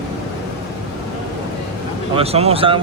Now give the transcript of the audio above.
હવે સમોસા.